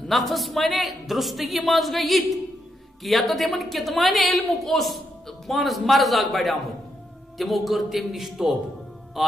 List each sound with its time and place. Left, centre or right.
0.1 s a woman's voice: centre